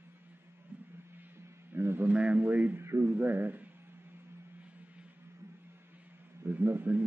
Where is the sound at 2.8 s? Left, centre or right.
Right.